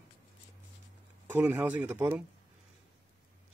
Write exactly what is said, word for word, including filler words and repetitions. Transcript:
Coolant housing at the bottom.